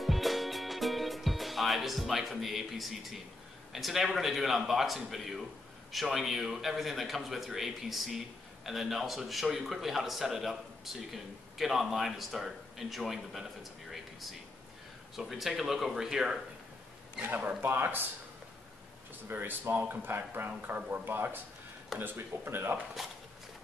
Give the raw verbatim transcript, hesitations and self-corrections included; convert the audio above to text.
Hi, this is Mike from the A P C team, and today we're gonna do an unboxing video showing you everything that comes with your A P C, and then also to show you quickly how to set it up so you can get online and start enjoying the benefits of your A P C. So if we take a look over here, we have our box, just a very small, compact brown cardboard box, and as we open it up,